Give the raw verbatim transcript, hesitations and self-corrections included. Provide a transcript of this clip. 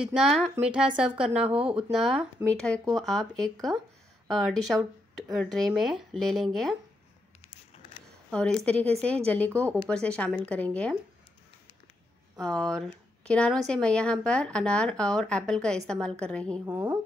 जितना मीठा सर्व करना हो उतना मीठे को आप एक dish out tray में ले लेंगे और इस तरीके से जेली को ऊपर से शामिल करेंगे। और किनारों से मैं यहाँ पर अनार और एप्पल का इस्तेमाल कर रही हूँ।